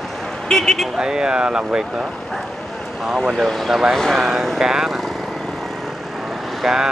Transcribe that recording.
Không thấy làm việc nữa. Ở bên đường người ta bán cá nè, cá.